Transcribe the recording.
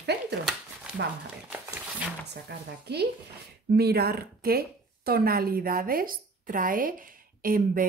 Centro. Vamos a ver, vamos a sacar de aquí. Mirar qué tonalidades trae en